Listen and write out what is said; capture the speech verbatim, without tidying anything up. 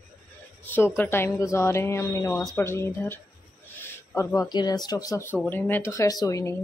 सोकर टाइम गुजार रहे हैं। अम्मी नमाज़ पढ़ रही है इधर और बाकी रेस्ट ऑफ सब सो रहे हैं। मैं तो खैर सोई नहीं।